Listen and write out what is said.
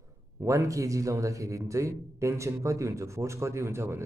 1 kg लाउँदाखेरि चाहिँ tension कति हुन्छ, फोर्स कति हुन्छ भन्दा।